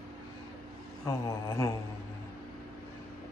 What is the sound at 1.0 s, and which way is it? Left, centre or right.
Mantra, centre.